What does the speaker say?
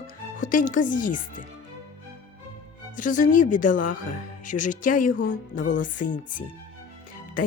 хутенько з'їсти. Зрозумів бідолаха, що життя його на волосинці. Та